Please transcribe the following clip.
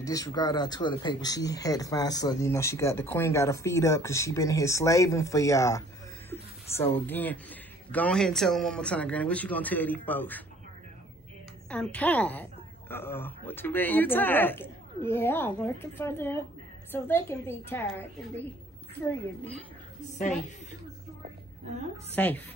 Disregard our toilet paper. She had to find something. You know, she got the queen got her feet up because she been here slaving for y'all. So again, go ahead and tell them one more time, Granny. What you gonna tell these folks? I'm tired. Uh-oh. What you mean you tired? Working. Yeah, I'm working for them so they can be tired and be free and be safe. Huh? Safe.